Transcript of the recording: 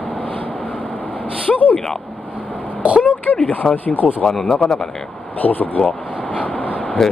すごいな。この距離で阪神高速あるのなかなかね、高速は。